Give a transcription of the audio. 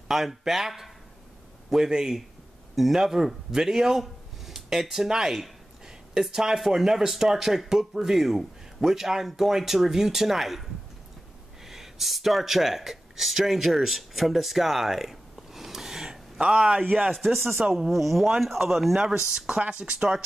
I'm back with another video, and tonight it's time for another Star Trek book review, which I'm going to review tonight. Star Trek, Strangers from the Sky. Ah, yes, this is one of another classic Star